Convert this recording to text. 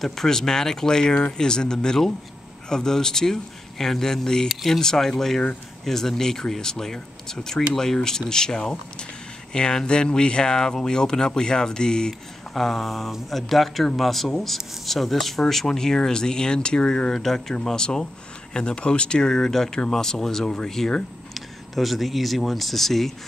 The prismatic layer is in the middle of those two, and then the inside layer is the nacreous layer. So three layers to the shell. And then we have, when we open up, we have the adductor muscles. So this first one here is the anterior adductor muscle, and the posterior adductor muscle is over here. Those are the easy ones to see.